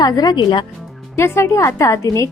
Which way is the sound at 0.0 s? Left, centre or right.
Left.